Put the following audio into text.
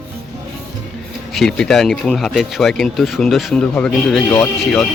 শিল্পী তার নিপুণ হাতের ছোঁয়ায় কিন্তু সুন্দর সুন্দরভাবে কিন্তু রথ।